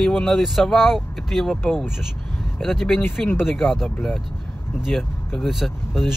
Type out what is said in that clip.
Его нарисовал, и ты его получишь. Это тебе не фильм «Бригада», блядь, где, как говорится,